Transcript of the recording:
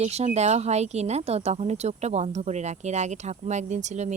Injection দেওয়া হয় কি না, তো তখনই চোখটা বন্ধ করে রাখে। এর আগে ঠাকুমা একদিন ছিল।